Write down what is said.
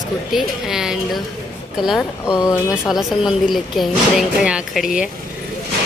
Scooty and colour, और मैं सालासर मंदिर लेके आई हूँ। प्रियंका यहाँ खड़ी है।